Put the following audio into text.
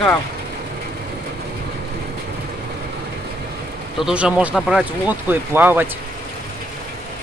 Тут уже можно брать лодку и плавать.